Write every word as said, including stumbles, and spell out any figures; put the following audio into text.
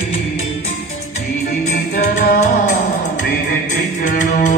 ജീവിതരാ മേട്ടികളോ.